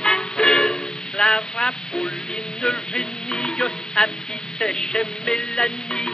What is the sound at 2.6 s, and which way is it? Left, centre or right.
Music, centre.